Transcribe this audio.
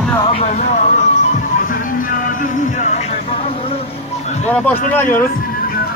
Sonra boşluğunu alıyoruz.